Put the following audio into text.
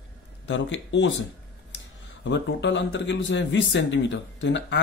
ધારો કે ઓ છે. હવે ટોટલ અંતર કેટલું છે? 20 સેન્ટીમીટર. તો એને આ